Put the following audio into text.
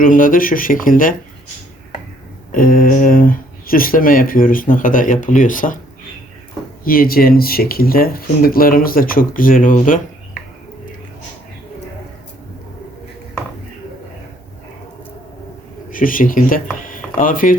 Durumdadır. Şu şekilde süsleme yapıyoruz ne kadar yapılıyorsa. Yiyeceğiniz şekilde. Fındıklarımız da çok güzel oldu. Şu şekilde. Afiyet.